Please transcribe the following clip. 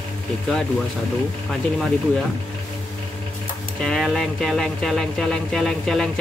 3, 2, 1, kancing 5000 ya. Celeng, celeng, celeng, celeng, celeng, celeng.